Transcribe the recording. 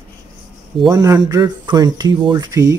120 volt peak.